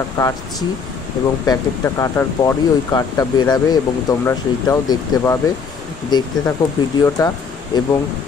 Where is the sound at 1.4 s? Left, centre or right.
Centre.